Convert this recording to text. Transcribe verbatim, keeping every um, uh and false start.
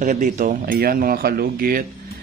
Dito. Ayan mga kalugit.